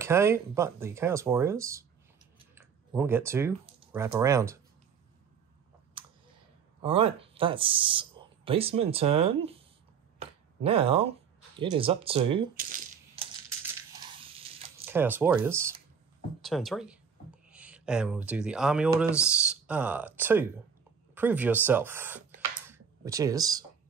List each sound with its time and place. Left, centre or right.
0.0 s speech: centre
2.3 s a sound: centre
3.9 s speech: centre
6.8 s speech: centre
10.1 s a sound: centre
11.6 s speech: centre
12.5 s rattle: right
14.9 s speech: centre
22.7 s a sound: centre